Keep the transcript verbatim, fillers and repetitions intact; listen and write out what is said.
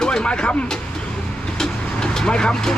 ด้วยไม้ค้ำ ไม้ค้ำกุ้ง.